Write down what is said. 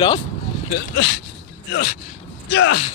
Off?